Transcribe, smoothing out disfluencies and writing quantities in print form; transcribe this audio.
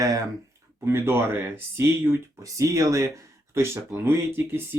Помідори сіють, посіяли, хтось ще планує тільки сіяти.